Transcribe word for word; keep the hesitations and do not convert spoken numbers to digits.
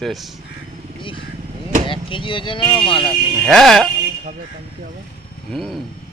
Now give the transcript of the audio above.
শেষ। ইস, এক কেজি ওজনেরও মাল আছে। হ্যাঁ, হুম।